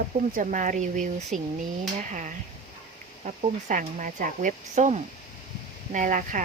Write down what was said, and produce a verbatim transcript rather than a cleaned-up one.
ป้าปุ้มจะมารีวิวสิ่งนี้นะคะ ป้าปุ้มสั่งมาจากเว็บส้ม ในราคา